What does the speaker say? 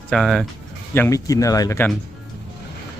จะยังไม่กินอะไรแล้วกัน